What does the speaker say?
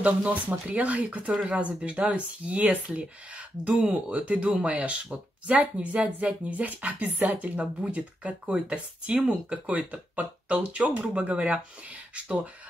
Давно смотрела и который раз убеждаюсь, если ты думаешь, вот взять, не взять, взять, не взять, обязательно будет какой-то стимул, какой-то подтолчок, грубо говоря, что